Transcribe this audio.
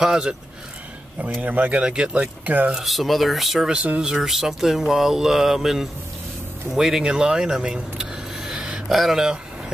Deposit. I mean, am I going to get like some other services or something while I'm waiting in line? I mean, I don't know.